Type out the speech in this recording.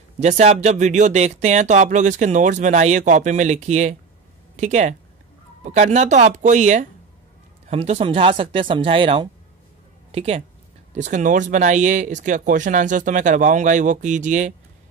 जैसे आप जब वीडियो देखते हैं तो आप लोग इसके नोट्स बनाइए, कॉपी में लिखिए, ठीक है। करना तो आपको ही है, हम तो समझा सकते हैं, समझा ही रहा हूँ, ठीक है। तो इसके नोट्स बनाइए, इसके क्वेश्चन आंसर्स तो मैं करवाऊंगा ही, वो कीजिए।